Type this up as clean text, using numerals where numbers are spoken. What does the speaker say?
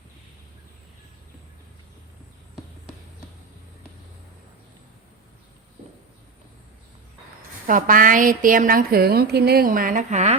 ต่อไปเตรียมรังถึงที่นึ่งมานะคะ